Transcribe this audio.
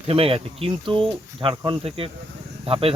থেমে গেছে, কিন্তু ঝাড়খণ্ড থেকে ধাপে।